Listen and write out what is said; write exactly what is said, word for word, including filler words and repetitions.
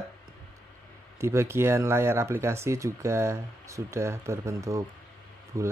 Di bagian layar aplikasi juga sudah berbentuk bulat.